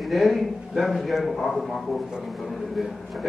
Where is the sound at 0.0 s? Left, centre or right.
Centre.